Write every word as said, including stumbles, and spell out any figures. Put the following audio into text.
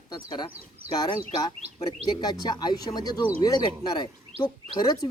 आत्ताच करा, कारण का प्रत्येकाच्या आयुष्यामध्ये जो वेळ भेटणार आहे तो खरंच.